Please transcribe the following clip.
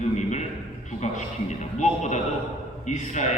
임금임을 부각시킵니다. 무엇보다도 이스라엘.